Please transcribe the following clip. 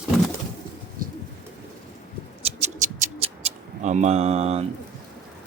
Aman.